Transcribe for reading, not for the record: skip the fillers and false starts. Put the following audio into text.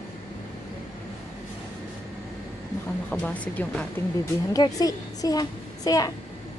Baka makabasag yung ating bibihan. Gert, see ha, see ha.